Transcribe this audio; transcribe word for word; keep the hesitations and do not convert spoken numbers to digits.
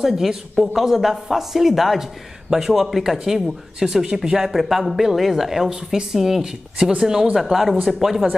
Disso, por causa da facilidade. Baixou o aplicativo, se o seu chip já é pré-pago, beleza, é o suficiente. Se você não usa Claro, você pode fazer